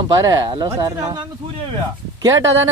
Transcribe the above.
பாரு. Hello sir, கேட்டா தானே.